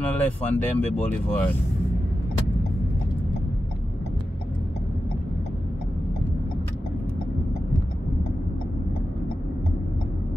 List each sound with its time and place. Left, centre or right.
0.0 s speech: centre